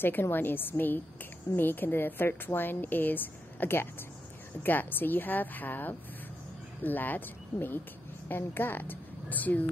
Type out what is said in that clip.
Second one is make, and the third one is a get. Got. So you have have, let, make, and got to.